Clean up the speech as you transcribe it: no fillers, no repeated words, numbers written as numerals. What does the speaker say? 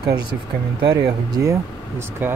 Скажите в комментариях, где искать.